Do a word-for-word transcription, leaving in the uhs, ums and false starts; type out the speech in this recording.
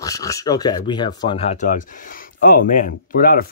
Okay, we have fun hot dogs. Oh, man, without a